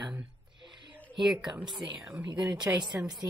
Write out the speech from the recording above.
Here comes Sam. You gonna try some, Sam?